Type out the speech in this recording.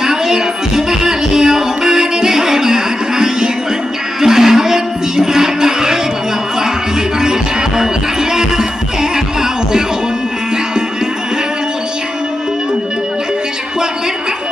าวเอ็นสีมาเลี้ยวมาในแนวบาดไทย สาวเอ็นสีมาไปกว่าความปีไม่เจ้าเสียแค่เก่าคนหา ความเป็น